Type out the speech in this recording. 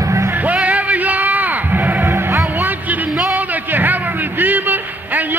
Wherever you are, I want you to know that you have a Redeemer and